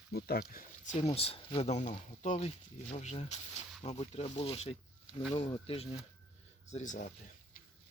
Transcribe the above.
Ну так, цимус вже давно готовий, його вже, мабуть, треба було ще й минулого тижня зрізати.